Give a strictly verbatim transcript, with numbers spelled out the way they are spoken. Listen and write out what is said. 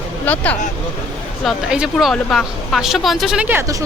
লতা লতা, এই যে পুরো অল, বাহ, পাঁচশো পঞ্চাশে নাকি এত।